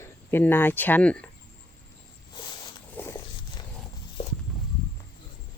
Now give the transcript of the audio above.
เป็นนาชั้น